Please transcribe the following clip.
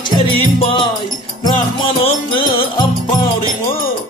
Kerimboy Rahmonovni Apporingu.